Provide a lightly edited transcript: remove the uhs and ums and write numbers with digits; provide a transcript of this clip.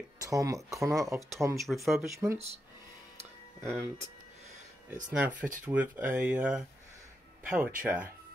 Tom Connor of Tom's Refurbishments, and it's now fitted with a Powerchair.